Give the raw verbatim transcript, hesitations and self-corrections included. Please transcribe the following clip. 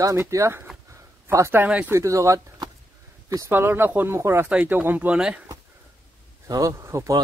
যাম এতিয়া। First time আহিছোঁ এইটো জেগাত। পিছফালৰ না সন্মুখৰ ৰাস্তা এতিয়াও গম পোৱা নাই। চ' ওপৰত।